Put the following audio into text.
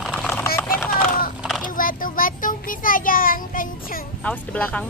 Nanti kalau di batu-batu bisa jalan kenceng. Awas di belakang.